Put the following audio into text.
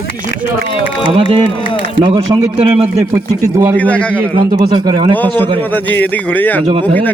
আমাদের নগর সংকীর্তনের মধ্যে প্রত্যেকটি দুয়ারে দুয়ারে গিয়ে গ্রন্থ প্রচার করে, অনেক কষ্ট করে। এদিকে ঘুরে যান। মাতা।